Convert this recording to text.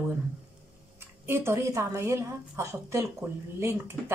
إيه طريقه عمايلها؟ هحط لكم ال link بتاع.